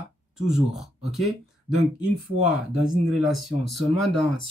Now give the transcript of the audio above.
Toujours, ok? Donc, une fois dans une relation, seulement dans